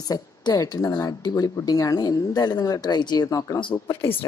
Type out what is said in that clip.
സെറ്റായിട്ടുണ്ട്. നല്ല അടിപൊളി പുഡിങ്ങാണ്. എന്തായാലും നിങ്ങൾ ട്രൈ ചെയ്ത് നോക്കണം. Super taste.